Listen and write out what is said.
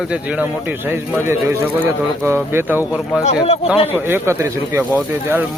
છે, ઝીણા મોટી સાઈઝમાં છે, જોઈ શકો છો. થોડુંક બેતા ઉપર માલ છે. 331 રૂપિયા ભાવ થયો છે. હાલ.